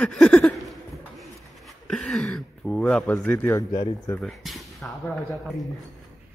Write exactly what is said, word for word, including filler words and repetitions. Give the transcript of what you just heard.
पूरा फजीती हो जारी से।